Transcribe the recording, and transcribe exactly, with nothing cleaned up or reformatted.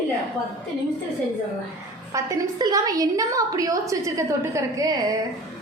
இல்லை, பத்து நிமிஷத்தில் செஞ்சிடலாம். பத்து நிமிஷத்துல தான். என்னம்மா அப்படி யோசிச்சு வச்சிருக்க தொட்டுக்கறக்கு?